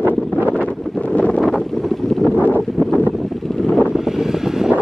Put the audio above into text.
(no speech)